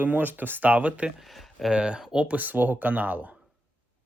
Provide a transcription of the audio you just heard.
Ви можете вставити опис свого каналу.